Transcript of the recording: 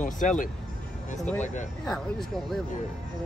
Gonna sell it and stuff like that. Yeah, we're just gonna live on it.